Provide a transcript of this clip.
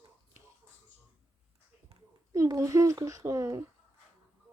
못 먹겠어.